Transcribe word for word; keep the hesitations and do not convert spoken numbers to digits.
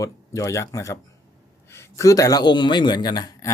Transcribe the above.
ยอยักษ์นะครับ คือแต่ละองค์ไม่เหมือนกันนะ